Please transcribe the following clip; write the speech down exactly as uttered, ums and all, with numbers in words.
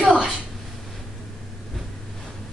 Gosh.